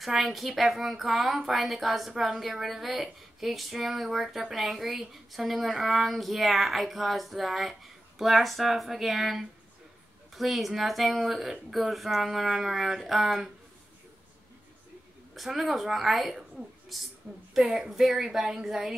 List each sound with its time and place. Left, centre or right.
0.0 s a woman's voice: centre
15.3 s speech: centre
17.3 s a woman's voice: right
17.6 s a woman's voice: centre